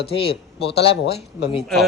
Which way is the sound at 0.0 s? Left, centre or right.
Left.